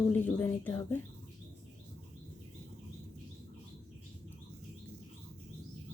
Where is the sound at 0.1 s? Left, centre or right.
Centre.